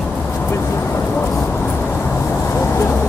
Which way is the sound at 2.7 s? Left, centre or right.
Left.